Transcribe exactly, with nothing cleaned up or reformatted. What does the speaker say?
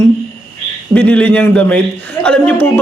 Binili niyang damit. Alam niyo po ba?